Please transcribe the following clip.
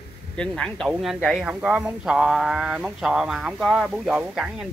Chân thẳng trụ nha anh chị, không có móng sò mà không có bú giò bú cẳng nha anh.